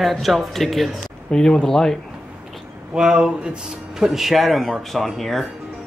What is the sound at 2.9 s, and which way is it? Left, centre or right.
Speech, centre.